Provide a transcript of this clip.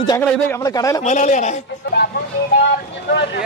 ഞങ്ങളെ ഇത് നമ്മുടെ കടയിലെ മുതലാളിയാണ്.